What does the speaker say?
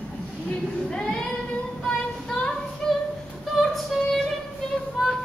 Im Wälden beim Teiche, dort sehen wir.